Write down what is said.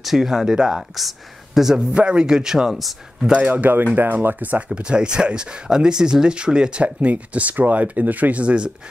Two-handed axe, there's a very good chance they are going down like a sack of potatoes. And this is literally a technique described in the treatises.